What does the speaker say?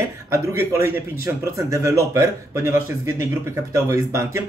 a drugie kolejne 50% deweloper, ponieważ jest w jednej grupie kapitałowej z bankiem.